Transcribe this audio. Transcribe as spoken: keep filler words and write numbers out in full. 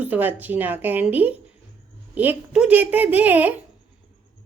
বুঝতে পারছি না ক্যান্ডি, একটু যেতে দে।